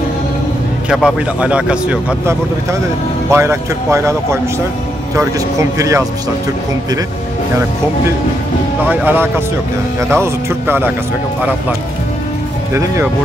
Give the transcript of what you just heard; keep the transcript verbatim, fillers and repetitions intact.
Kebabıyla alakası yok. Hatta burada bir tane de bayrak, Türk bayrağı da koymuşlar. Turkish kumpiri yazmışlar. Türk kumpiri. Yani kumpir alakası yok yani. Ya daha doğrusu Türk'le alakası yok. Araplar. Dediğim gibi burada.